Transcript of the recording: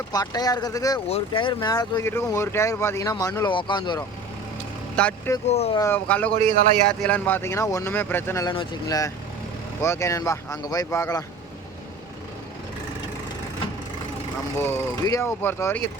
பட்டையாக இருக்கிறதுக்கு ஒரு டயர் மேலே தூக்கிட்டு இருக்கும், ஒரு டயர் பார்த்தீங்கன்னா மண்ணில் உக்காந்து வரும். தட்டுக்கு கள்ளக்கொடி இதெல்லாம் ஏற்றிக்கலான்னு பார்த்தீங்கன்னா ஒன்றுமே பிரச்சனை இல்லைன்னு வச்சுக்கோங்களேன். ஓகே நண்பா, அங்கே போய் பார்க்கலாம். நம்ம வீடியோவை பொறுத்த வரைக்கும்.